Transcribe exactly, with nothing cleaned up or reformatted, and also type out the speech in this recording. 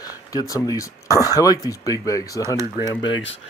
Get some of these. I like these big bags, the hundred gram bags.